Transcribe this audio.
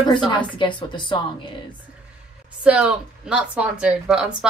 Person has to guess what the song is. So, not sponsored, but on